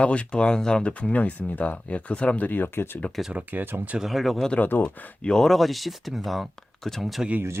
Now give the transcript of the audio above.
하고 싶어 하는 사람들 분명 있습니다. 예, 그 사람들이 이렇게 이렇게 저렇게 정책을 하려고 하더라도 여러 가지 시스템상 그 정책이 유지.